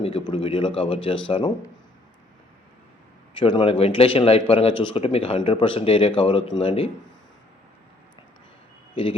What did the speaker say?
మీకు ఇప్పుడు వీడియోలో కవర్ చేస్తాను. చూడండి, మనకి వెంటిలేషన్ లైట్ పరంగా చూసుకుంటే మీకు 100% ఏరియా కవర్ అవుతుందండి. ఇది.